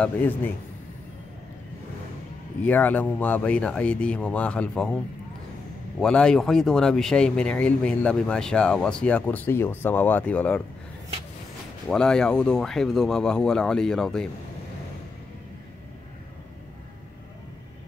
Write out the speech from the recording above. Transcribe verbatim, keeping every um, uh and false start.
بإذنه يعلم ما بين أيديهم وما خلفهم ولا يحيطون بشيء من علمه إلا بما شاء وسع كرسيه السماوات والأرض ولا يؤوده حفظهما وهو العلي العظيم۔